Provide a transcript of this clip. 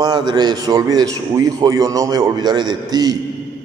Madre se olvide de su hijo, yo no me olvidaré de ti.